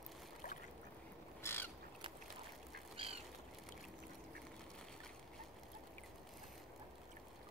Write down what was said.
(no speech)